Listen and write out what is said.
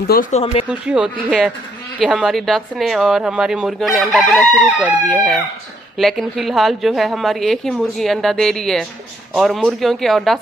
दोस्तों, हमें खुशी होती है कि हमारी डक्स ने और हमारी मुर्गियों ने अंडा देना शुरू कर दिया है, लेकिन फ़िलहाल जो है हमारी एक ही मुर्गी अंडा दे रही है और मुर्गियों के और डक्स।